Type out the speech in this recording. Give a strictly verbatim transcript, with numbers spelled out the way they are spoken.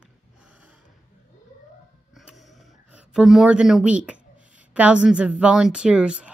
For more than a week, thousands of volunteers.